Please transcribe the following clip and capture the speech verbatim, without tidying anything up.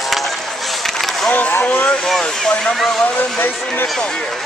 Goal scored by number eleven, Mason Nichols.